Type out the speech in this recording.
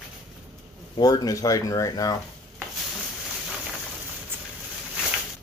Warden is hiding right now.